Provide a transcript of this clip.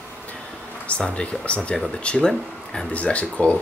Santiago de Chile, and this is actually called